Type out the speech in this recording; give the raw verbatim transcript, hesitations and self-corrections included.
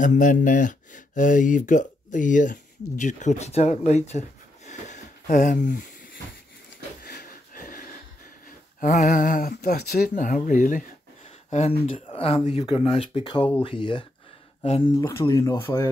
And then uh, uh, you've got the, uh, just cut it out later. Um, uh, that's it now, really. And uh, you've got a nice big hole here. And luckily enough, I